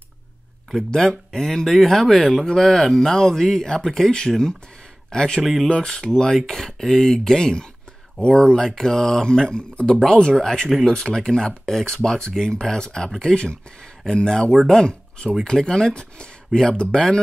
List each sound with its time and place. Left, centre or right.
0.9 s speech: centre
5.4 s speech: centre
5.7 s speech: centre
9.6 s speech: left; by 14.9 s centre
14.9 s speech: left